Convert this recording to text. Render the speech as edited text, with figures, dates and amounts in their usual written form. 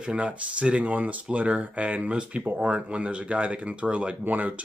If you're not sitting on the splitter, and most people aren't when there's a guy that can throw like 102.